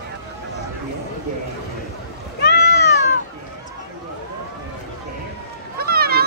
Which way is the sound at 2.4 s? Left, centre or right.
Left.